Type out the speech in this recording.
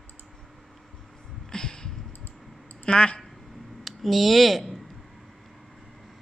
มา นี่